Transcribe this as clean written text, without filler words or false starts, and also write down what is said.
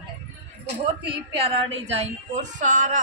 है। बहुत ही प्यारा डिजाइन और सारा।